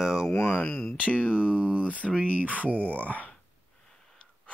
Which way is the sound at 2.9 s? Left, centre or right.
Left.